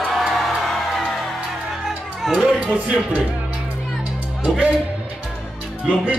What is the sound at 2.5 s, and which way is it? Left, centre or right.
Speech, right.